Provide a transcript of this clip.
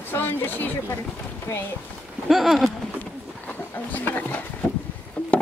Someone just use your putter. Great. I'm just gonna.